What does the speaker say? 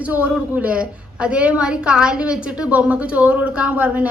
ചോറ് കൊടുക്കൂലേ, അതേമാതിരി കാലിൽ വെച്ചിട്ട് ബൊമ്മക്ക് ചോറ് കൊടുക്കാൻ പറഞ്ഞു.